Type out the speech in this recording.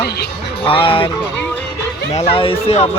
আর মেলা এসে আপনার।